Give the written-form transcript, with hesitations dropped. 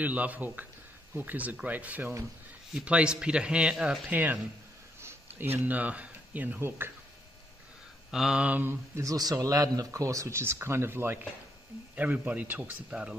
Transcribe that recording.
Do love Hook. Hook is a great film. He plays Peter Pan in Hook. There's also Aladdin, of course, which is kind of like everybody talks about.